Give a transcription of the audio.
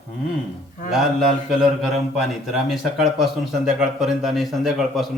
लाल लाल कलर गरम पाणी. तर आम्ही सकाळपासून संध्याकाळपर्यंत आणि संध्याकाळपासून.